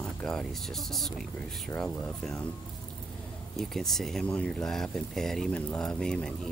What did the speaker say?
My God, he's just a sweet rooster. I love him. You can sit him on your lap and pet him and love him, and he